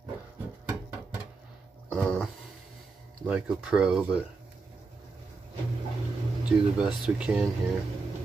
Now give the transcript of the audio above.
Like a pro, but do the best we can here.